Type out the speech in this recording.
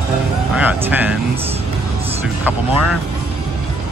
I got tens. Let's do a couple more.